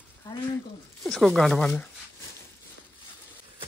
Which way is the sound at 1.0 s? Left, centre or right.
Centre.